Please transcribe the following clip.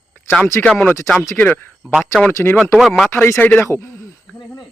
চামচিকা মনে হচ্ছে, চামচিকের বাচ্চা মনে হচ্ছে। নির্মাণ, তোমার মাথার এই সাইডে দেখো। এখানে।